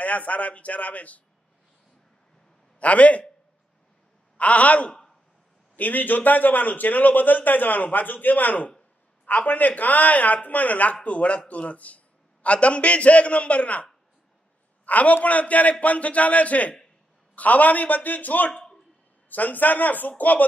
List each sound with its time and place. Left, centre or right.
0.0 s speech: left
2.8 s speech: left
4.4 s speech: left
5.8 s a man's voice: left
14.9 s a man's voice: left